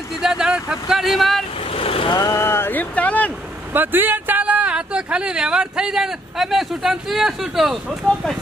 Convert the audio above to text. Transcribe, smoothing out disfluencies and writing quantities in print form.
ત્રીજા દાડે ઠપકારી માર. હા, એમ ચાલે ને? બધું એ ચાલે. આ તો ખાલી વ્યવહાર થઈ જાય ને, અમે છૂટા તું એ છૂટો. તો.